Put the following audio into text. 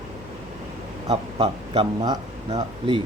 Appakamma